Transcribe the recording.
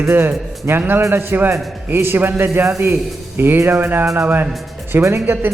ഇത് ഞങ്ങളുടെ ശിവൻ. ഈ ശിവന്റെ ജാതി ഈഴവനാണവൻ. ശിവലിംഗത്തിന്റെ